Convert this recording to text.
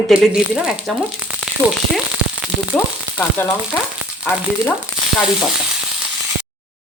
তেলে দিয়ে দিলাম 1 চামচ সর্ষে, দুটো কাঁচা লঙ্কা আর দিয়ে দিলাম কারি পাতা।